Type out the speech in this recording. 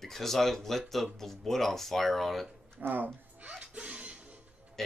Because I lit the wood on fire on it. Oh.